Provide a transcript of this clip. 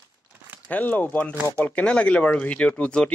Hello বন্ধুসকল, কেনে লাগিলে বাৰু ভিডিঅ'টো? যদি